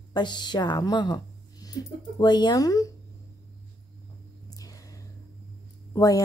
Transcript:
पश्यामः। वयं।